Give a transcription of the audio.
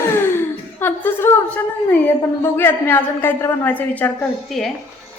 आता दुसरं ऑप्शनच नाही आहे, पण बघूयात, मी अजून काहीतरी बनवायचा विचार करते.